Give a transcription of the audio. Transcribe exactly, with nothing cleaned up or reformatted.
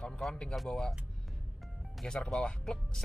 Kawan-kawan tinggal bawa geser ke bawah, klik.